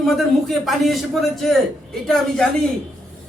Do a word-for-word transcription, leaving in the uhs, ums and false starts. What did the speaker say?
তোমাদের মুখে পানি এসে পড়েছে, এটা আমি জানি।